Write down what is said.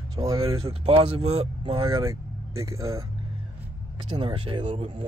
So all I gotta do is hook the positive up. Well, I gotta extend the RCA a little bit more.